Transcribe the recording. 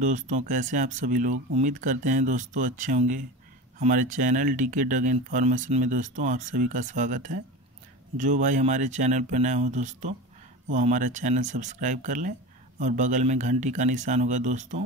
दोस्तों, कैसे हैं आप सभी लोग। उम्मीद करते हैं दोस्तों अच्छे होंगे। हमारे channel DK drug information में दोस्तों आप सभी का स्वागत है। जो भाई हमारे चैनल पर नए हो दोस्तों, वो हमारा चैनल सब्सक्राइब कर लें और बगल में घंटी का निशान होगा दोस्तों,